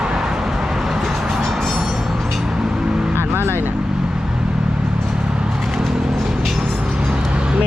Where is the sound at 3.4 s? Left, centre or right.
Right.